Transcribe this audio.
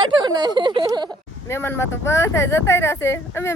બેઠું નહીં. મહેમાનમાં તો બધા જતા રહ્યા છે. અમે.